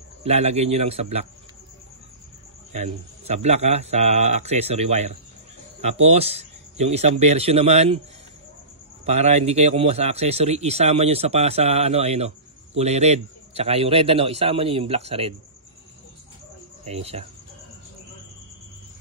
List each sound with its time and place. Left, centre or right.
0.2 s speech: centre
2.7 s speech: centre
9.0 s speech: centre
16.8 s speech: centre